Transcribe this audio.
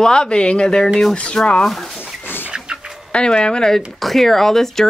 Loving their new straw. Anyway, I'm gonna clear all this dirt.